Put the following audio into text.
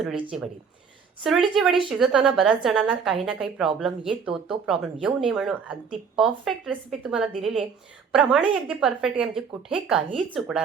सुरळीची वडी. सुरळीची वडी शिजवताना बऱ्याच जणांना काही ना काही प्रॉब्लेम येतो. तो प्रॉब्लेम येऊ नये म्हणून अगदी परफेक्ट रेसिपी तुम्हाला दिलेली आहे. प्रमाणही अगदी परफेक्ट आहे, म्हणजे कुठे काही चुकणार.